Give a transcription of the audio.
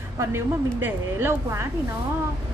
Còn nếu mà mình để lâu quá thì nó.